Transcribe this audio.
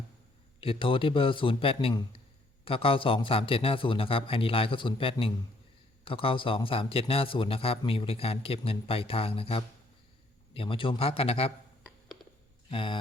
หรือโทรที่เบอร์ 081 992 3750 นะครับ ID Line ก็ 081 992 3750 นะครับ มีบริการเก็บเงินปลายทางนะครับ เดี๋ยวมาชมพระกันนะครับ